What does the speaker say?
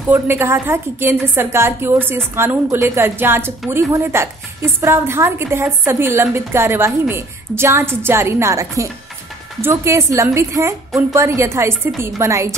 Court ने कहा था कि केंद्र सरकार की ओर से इस कानून को लेकर जांच पूरी होने तक इस प्रावधान के तहत सभी लंबित कार्यवाही में जांच जारी न रखें। जो केस लंबित हैं उन पर यथास्थिति बनाई।